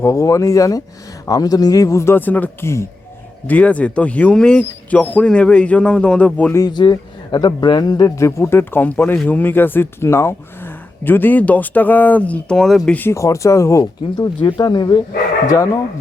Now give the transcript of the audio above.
ভগবানই জানে, আমি তো নিজেই বুঝতে পারছি না এটা কী, ঠিক আছে। তো হিউমিক যখনই নেবে, এই জন্য আমি তোমাদের বলি যে একটা ব্র্যান্ডেড রেপুটেড কোম্পানির হিউমিক অ্যাসিড নাও। যদি 10 টাকা তোমাদের বেশি খরচা হোক, কিন্তু যেটা নেবে জানো।